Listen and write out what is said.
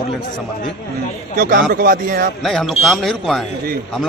लेन से संबंधित। क्यों काम रुकवा दिए हैं आप? नहीं, हम लोग काम नहीं रुकवाए हैं। जी। हम।